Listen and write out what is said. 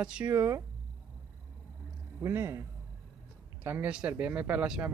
Açıyor. Bu ne? Tamam gençler, beğenmeyi, paylaşmayı.